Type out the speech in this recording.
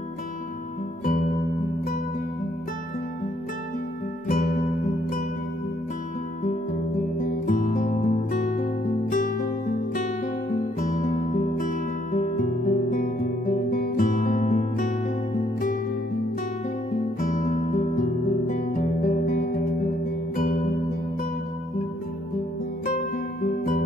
(no speech)